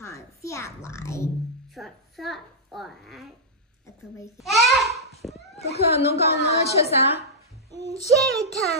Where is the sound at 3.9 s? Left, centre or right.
Centre.